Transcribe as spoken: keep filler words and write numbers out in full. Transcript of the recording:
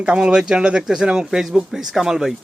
কামাল ভাই চ্যানেলটা দেখতেছেন এবং ফেসবুক পেজ কামাল ভাই।